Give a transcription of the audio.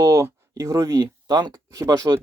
ігрові танк, хіба що.